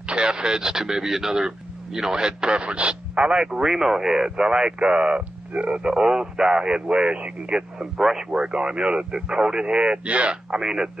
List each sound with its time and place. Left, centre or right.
0.0 s speech: centre
10.5 s speech: centre